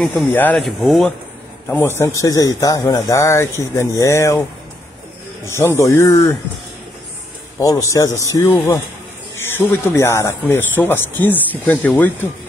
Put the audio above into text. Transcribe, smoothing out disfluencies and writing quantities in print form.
Itumbiara de boa. Tá mostrando pra vocês aí, tá? Joana Dark, Daniel, Jandoir, Paulo César Silva. Chuva em Itumbiara. Começou às 15h58.